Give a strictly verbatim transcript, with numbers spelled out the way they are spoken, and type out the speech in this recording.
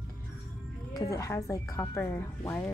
'Cause it has like copper wire.